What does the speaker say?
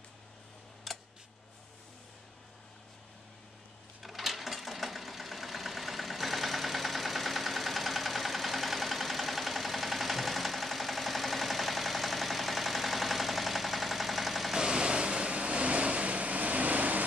(no speech)